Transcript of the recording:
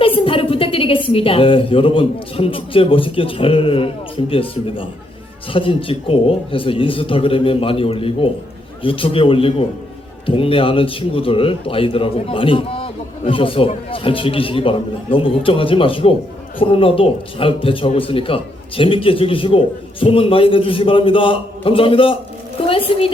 말씀 바로 부탁드리겠습니다. 네, 여러분 참 축제 멋있게 잘 준비했습니다. 사진 찍고 해서 인스타그램에 많이 올리고 유튜브에 올리고 동네 아는 친구들 또 아이들하고 많이 오셔서 잘 즐기시기 바랍니다. 너무 걱정하지 마시고 코로나도 잘 대처하고 있으니까 재밌게 즐기시고 소문 많이 내주시기 바랍니다. 감사합니다. 고맙습니다.